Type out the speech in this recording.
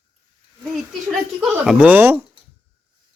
এই টিস্যুটা কি করলো? আব্বু।